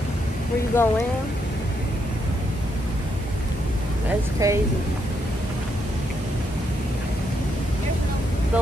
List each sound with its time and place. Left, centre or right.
0.7 s speech: centre
4.4 s speech: centre